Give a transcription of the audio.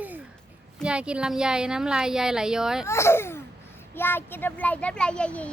ยายกินลำไยน้ำลายยายไหลย้อย ยายกินน้ำลายน้ำลายยาย